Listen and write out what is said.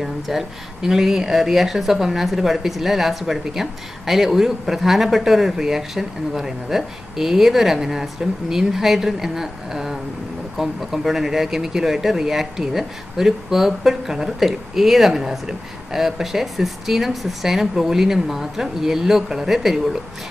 വെച്ചാൽ നിങ്ങളിനി reactions of amino acid പഠിപ്പിച്ചില്ല, last പഠിപ്പിക്കാം. അതിലെ ഒരു പ്രധാനപ്പെട്ട ഒരു റിയാക്ഷൻ എന്ന് പറയുന്നത് ഏതൊരു അമിനോ ആസിഡും നിൻഹൈഡ്രിൻ എന്ന കോമ്പൗണ്ടിന്റെ കെമിക്കലുമായിട്ട് റിയാക്ട് ചെയ്ത് ഒരു പേർപ്പിൾ കളർ തരും ഏത് അമിനോ ആസിഡും. പക്ഷേ സിസ്റ്റീനും സിസ്റ്റൈനും പ്രോലിനും മാത്രം യെല്ലോ കളറേ തരുള്ളൂ.